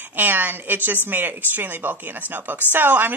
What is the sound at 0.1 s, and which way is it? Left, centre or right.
A woman's voice, right.